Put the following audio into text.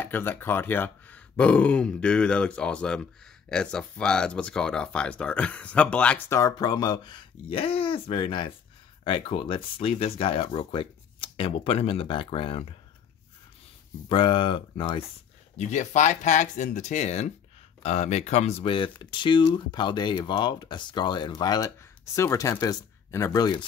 Back of that card here. Boom, dude, that looks awesome. It's a five, what's it called? A 5-star. It's a Black Star promo. Yes, very nice. All right, cool. Let's sleeve this guy up real quick, and we'll put him in the background. Bro, nice. You get 5 packs in the tin. It comes with 2 Paldea Evolved, a Scarlet and Violet, Silver Tempest, and a Brilliant.